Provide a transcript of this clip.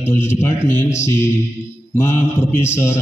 Department, si Ma'am Professor.